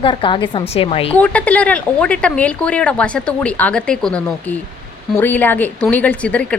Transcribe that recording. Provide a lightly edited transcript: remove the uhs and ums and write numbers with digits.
ാകെ സംശയമായി. കൂട്ടത്തിലൊരാൾ ഓടിട്ട മേൽക്കൂരയുടെ വശത്തുകൂടി അകത്തേക്കൊന്ന് നോക്കി. മുറിയിലാകെ തുണികൾ ചിതറിക്കിട.